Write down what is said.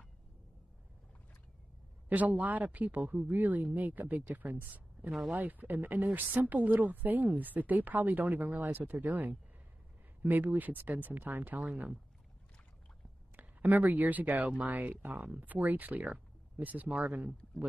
There's a lot of people who really make a big difference in our life, and they're simple little things that they probably don't even realize what they're doing. Maybe we should spend some time telling them. I remember years ago, my 4-H leader, Mrs. Marvin,